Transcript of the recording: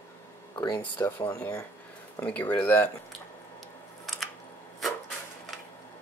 Green stuff on here. Let me get rid of that.